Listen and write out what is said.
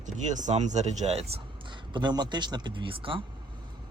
Тоді сам заряджається. Пневматична підвіска.